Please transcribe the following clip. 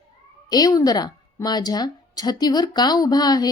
ए उंदरा, माझ्या छातीवर का उभा आहे?